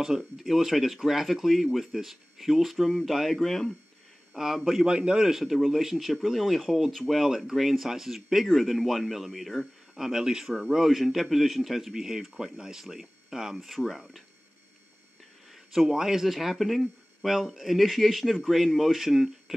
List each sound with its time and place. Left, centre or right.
0.2 s speech: centre
4.8 s speech: centre
5.3 s speech: centre
10.0 s speech: centre
15.7 s speech: centre